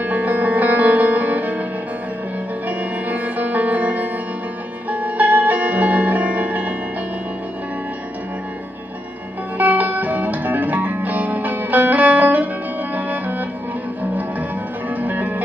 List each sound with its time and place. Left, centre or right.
0.0 s music: right
2.8 s music: right
9.6 s music: right
15.0 s music: right